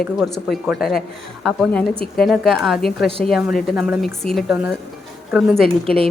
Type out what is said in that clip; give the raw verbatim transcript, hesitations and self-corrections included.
കുറച്ച് പോയിക്കോട്ടെ അല്ലേ. അപ്പോൾ ഞാൻ ചിക്കനൊക്കെ ആദ്യം ക്രഷ് ചെയ്യാൻ വേണ്ടിയിട്ട് നമ്മൾ മിക്സിയിലിട്ടൊന്ന് കൃന്ന് ജല്ലിക്കലേ.